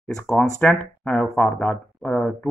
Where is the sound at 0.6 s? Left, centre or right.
Left.